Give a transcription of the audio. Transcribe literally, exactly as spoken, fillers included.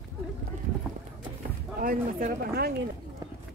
Ay, masarap ang hangin.